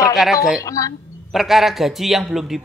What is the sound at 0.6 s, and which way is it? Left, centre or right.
Speech, left.